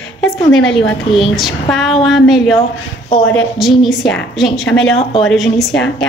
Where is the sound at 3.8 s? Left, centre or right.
Centre.